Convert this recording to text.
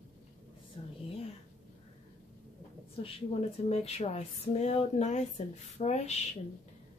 So yeah. So she wanted to make sure I smelled nice and fresh and